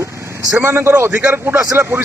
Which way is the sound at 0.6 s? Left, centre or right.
Right.